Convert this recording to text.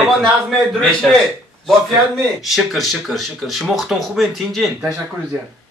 Нағзме, дурустме, бофиятме? Шукр, шукр, шукр. Шумо худтон хубен, тинҷен? Ташаккур зиёд.